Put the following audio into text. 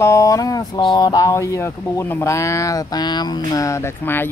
ហ្នឹងស្លដោយក្បួនតម្រាទៅតាមដែលខ្មែរ។